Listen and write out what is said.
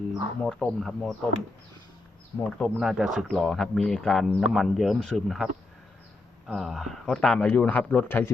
หม้อต้มครับหม้อต้มน่าจะสึกหรอครับ มีอาการน้ำมันเยิ้มซึมนะครับ ก็ตามอายุนะครับรถใช้